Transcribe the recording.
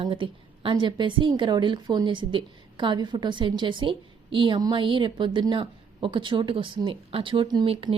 సంగతి అని చెప్పేసి ఇంకా రౌడీలకు ఫోన్ చేసిద్ది. కావ్య ఫోటో సెండ్ చేసి, ఈ అమ్మాయి రేపొద్దున్న ఒక చోటుకు వస్తుంది, ఆ చోటుని మీకు.